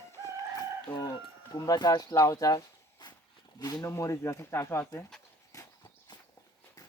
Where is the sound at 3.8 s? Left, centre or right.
Left.